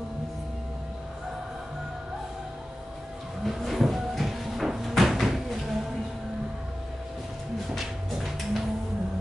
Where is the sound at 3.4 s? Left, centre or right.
Centre.